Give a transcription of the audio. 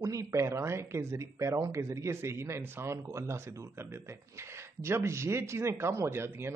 उन्हीं पैराओं के ज़रिए से ही ना इंसान को अल्लाह से दूर कर देते हैं। जब ये चीज़ें कम हो जाती हैं।